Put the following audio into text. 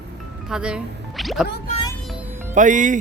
다들. Bye.